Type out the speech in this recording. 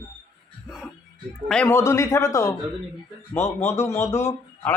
এই মধু নিতে হবে তো, মধু মধু।